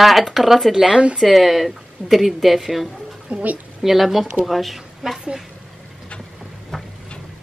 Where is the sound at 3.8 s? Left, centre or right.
Centre.